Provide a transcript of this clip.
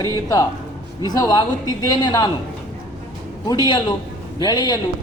ಹರಿಯುತ್ತಾ ವಿಷವಾಗುತ್ತಿದ್ದೇನೆ ನಾನು. ಕುಡಿಯಲು, ಬೆಳೆಯಲು.